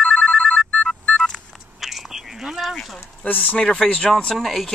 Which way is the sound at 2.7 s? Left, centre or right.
Centre.